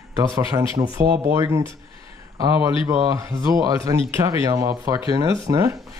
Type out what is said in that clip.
Das wahrscheinlich nur vorbeugend, aber lieber so, als wenn die Karre am Abfackeln ist, ne?